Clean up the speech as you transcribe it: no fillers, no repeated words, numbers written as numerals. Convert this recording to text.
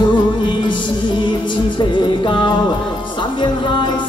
伊17、8、9，山盟海。